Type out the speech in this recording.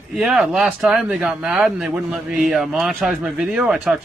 Yeah, last time they got mad and they wouldn't let me monetize my video. I talked